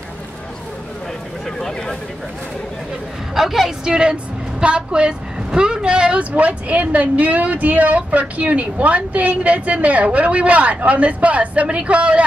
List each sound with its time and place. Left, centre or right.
1.6 s speech: centre
3.3 s a woman's voice: centre
3.9 s speech: centre